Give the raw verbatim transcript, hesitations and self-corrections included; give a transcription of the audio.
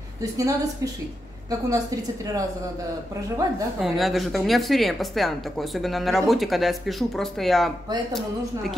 То есть не надо спешить. Как у нас тридцать три раза надо прожевать, да? У меня даже так, у меня все время постоянно такое, особенно на работе, когда я спешу, просто я Поэтому нужно...